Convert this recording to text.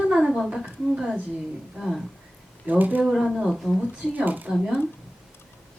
생각나는 건 딱 한 가지가 여배우라는 어떤 호칭이 없다면.